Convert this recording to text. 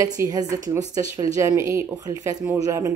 التي هزت المستشفى الجامعي وخلفت موجة من.